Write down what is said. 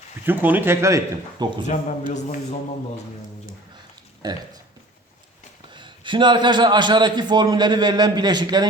Bütün konuyu tekrar ettim. 9'u. Hocam ben bu yazıdan yüz almam lazım yani hocam. Evet. Şimdi arkadaşlar aşağıdaki formülleri verilen bileşiklerin